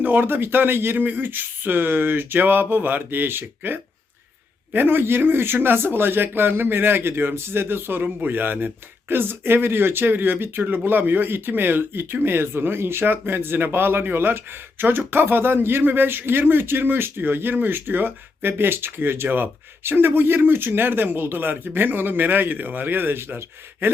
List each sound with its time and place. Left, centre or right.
0.0 s speech: right
23.8 s gasp: right